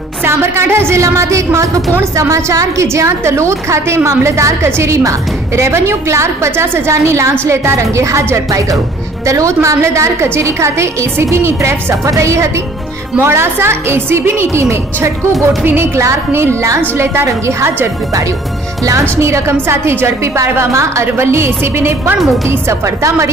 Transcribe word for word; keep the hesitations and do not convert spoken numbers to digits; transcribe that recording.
સાબરકાંઠા જિલ્લામાંથી એક મહત્વપૂર્ણ સમાચાર કે જ્યાં તલોદ ખાતે મામલતદાર કચેરીમાં રેવન્યુ ક્લાર્ક પચાસ હજારની લાંચ લેતા રંગે હાથ ઝડપાઈ ગયો. તલોદ મામલતદાર કચેરી ખાતે એસીબીની ટ્રેપ સફળ રહી હતી. મોડાસા એસીબીની ટીમે છટકું ગોઠવીને ક્લાર્કને લાંચ લેતા રંગે હાથ ઝડપી પાડ્યો. લાંચની રકમ સાથે ઝડપી પાડવામાં અરવલ્લી એસીબીને પણ મોટી સફળતા મળી.